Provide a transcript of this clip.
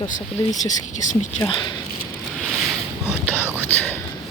Все, подивіться, скільки сміття. Отак от.